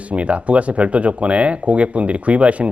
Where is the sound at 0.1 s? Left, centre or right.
Right.